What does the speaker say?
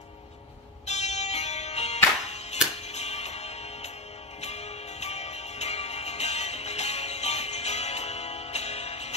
(no speech)